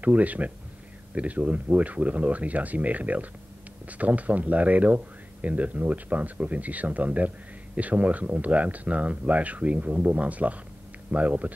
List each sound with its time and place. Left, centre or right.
0.0 s speech: right